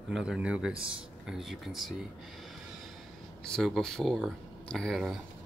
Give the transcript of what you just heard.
Another Nubis, as you can see. So before, I had a